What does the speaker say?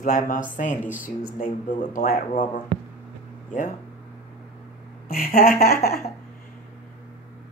Like my Sandy shoes, navy blue with black rubber. Yeah.